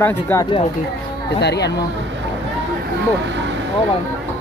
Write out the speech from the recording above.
Orang juga ada. Di tarian mau. Oh, Bang.